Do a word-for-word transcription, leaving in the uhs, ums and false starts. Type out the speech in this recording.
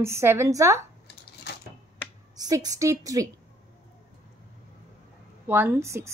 Sevens are sixty-three. one six.